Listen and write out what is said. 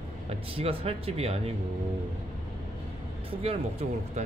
아니, 지가 살 집이 아니고 투기할 목적으로 그딴.